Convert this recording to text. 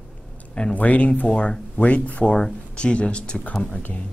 And wait for Jesus to come again.